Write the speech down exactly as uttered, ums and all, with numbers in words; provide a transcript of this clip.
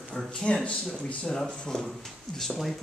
Our tents that we set up for display.